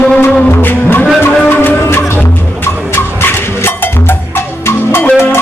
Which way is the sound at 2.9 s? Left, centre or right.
Left.